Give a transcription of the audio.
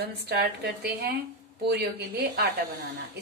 हम स्टार्ट करते हैं पूरियों के लिए आटा बनाना।